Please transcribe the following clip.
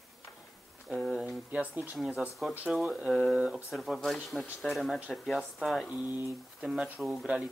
Piast niczym nie zaskoczył. Obserwowaliśmy cztery mecze Piasta i w tym meczu grali.